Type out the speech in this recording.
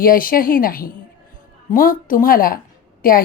यशही नाही. मग तुम्हाला त्या.